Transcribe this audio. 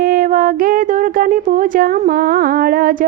વાગે દુર્ગાની પૂજા માળા.